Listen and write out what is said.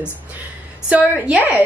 So yeah,